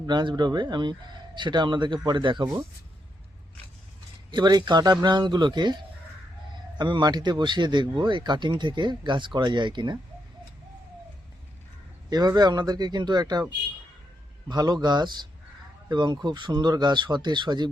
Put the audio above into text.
Branch বেরোবে, আমি সেটা আপনাদেরকে পরে দেখাবো। এবার এই কাটা ব্রাঞ্চগুলোকে আমি মাটিতে বসিয়ে দেখব এই কাটিং থেকে গাছ করা যায় কিনা। এভাবে আপনাদেরকে কিন্তু একটা ভালো গাছ এবং খুব সুন্দর গাছ, সতেজ সজীব।